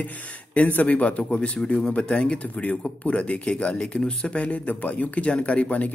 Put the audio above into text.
इन सभी बातों को अब इस वीडियो में बताएंगे, तो वीडियो को पूरा देखिएगा। लेकिन उससे पहले दवाइयों की जानकारी पाने के